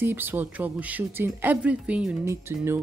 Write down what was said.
Tips for troubleshooting, everything you need to know.